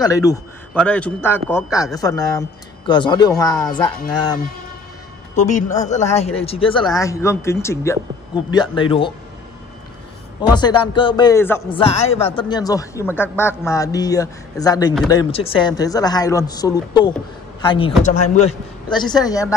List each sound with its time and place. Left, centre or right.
0.0 s speech: centre
5.3 s speech: left
10.4 s speech: centre
11.8 s a man's voice: centre